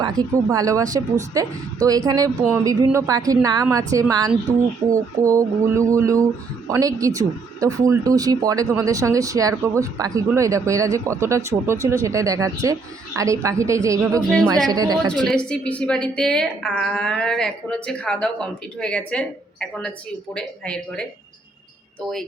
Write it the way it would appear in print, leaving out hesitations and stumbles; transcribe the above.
পাখি খুব ভালোবাসে পুষতে। তো এখানে বিভিন্ন পাখির নাম আছে, মান্তু, পোকো, গুলু গুলু, অনেক কিছু। তো ফুলটুসি পরে তোমাদের সঙ্গে শেয়ার করবো পাখিগুলো। এই দেখো এরা যে কতটা ছোট ছিল সেটাই দেখাচ্ছে, আর এই পাখিটাই যে এইভাবে ঘুমায় সেটাই দেখাচ্ছে। চলে এসেছি পিসি বাড়িতে, আর এখন হচ্ছে খাওয়া দাওয়া কমপ্লিট হয়ে গেছে। এখন আছি উপরে ভাইয়ের ঘরে। তো এই।